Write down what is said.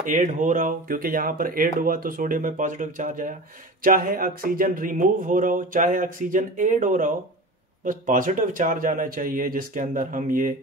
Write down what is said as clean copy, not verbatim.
Add हो रहा हो, क्योंकि यहाँ पर ऐड हुआ तो सोडियम में पॉजिटिव चार्ज आया, चाहे ऑक्सीजन रिमूव हो रहा हो, चाहे ऑक्सीजन ऐड हो रहा हो, बस पॉजिटिव चार्ज आना चाहिए जिसके अंदर हम ये।